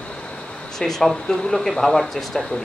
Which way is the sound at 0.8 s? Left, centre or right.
Centre.